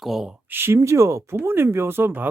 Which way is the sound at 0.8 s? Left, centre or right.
Right.